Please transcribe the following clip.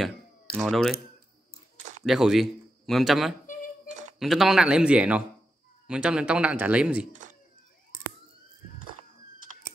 Nó đâu đấy? Đeo khẩu gì? 10% á? 100 tao đạn lấy làm gì hả nó? 100 tao đạn chả lấy làm gì.